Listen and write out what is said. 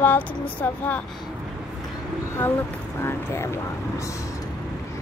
Kahvaltı Mustafa Halıpınar diye varmış.